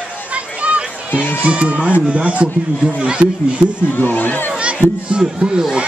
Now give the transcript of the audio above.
Fans, just a reminder, the basketball team is doing a 50-50 drawing. Please see a player or